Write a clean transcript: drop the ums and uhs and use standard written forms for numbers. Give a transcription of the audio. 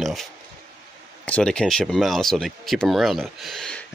enough. So they can't ship them out, so they keep them around.